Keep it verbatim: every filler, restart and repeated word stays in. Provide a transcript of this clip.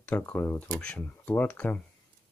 Такая вот, в общем, платка.